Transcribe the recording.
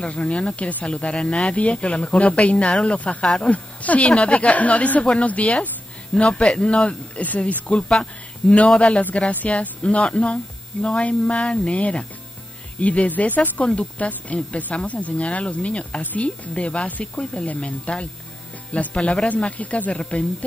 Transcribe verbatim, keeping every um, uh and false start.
La reunión, no quiere saludar a nadie. Porque a lo mejor no lo peinaron, lo fajaron. Sí, no diga, no dice buenos días, no, no se disculpa, no da las gracias, no, no, no hay manera. Y desde esas conductas empezamos a enseñar a los niños, así de básico y de elemental. Las palabras mágicas de repente.